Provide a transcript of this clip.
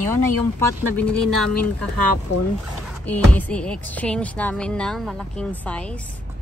Yun na yung pot na binili namin kahapon is i-exchange namin ng malaking size.